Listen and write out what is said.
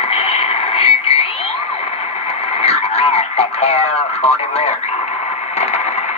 Meters, 40 meters.